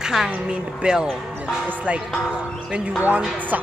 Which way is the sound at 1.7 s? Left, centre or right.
Right.